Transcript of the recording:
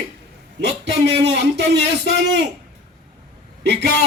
మొత్తం మేము అంతం చేస్తాము. ఇక.